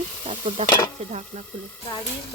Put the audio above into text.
তারপর দেখা যাচ্ছে ঢাকনা খুলে। বাড়ির।